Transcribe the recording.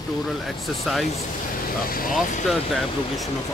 Electoral exercise after the abrogation of